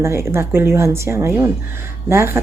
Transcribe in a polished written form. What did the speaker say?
Nakwelyuhan siya ngayon.